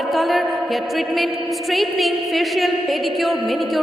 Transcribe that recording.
Colour, hair treatment, straightening, facial, pedicure, manicure.